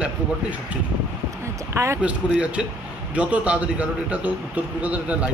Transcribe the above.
অ্যাপ্রুভালটাই সবচেয়ে জরুরি। আচ্ছা, আর রিকোয়েস্ট করে যাচ্ছে যত তাড়াতাড়ি, কারণ এটা তো উত্তর কলকাতার একটা লাইফ।